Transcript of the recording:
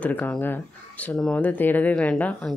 கொடுத்துருக்காங்க. ஸோ நம்ம வந்து தேடவே வேண்டாம்.